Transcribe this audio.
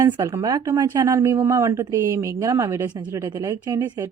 Welcome back to my channel me Uma 123. మీకు మా videos నచ్చినట్టయితే లైక్ చేయండి, షేర్.